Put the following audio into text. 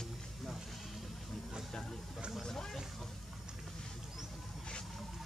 ចាស់នេះ។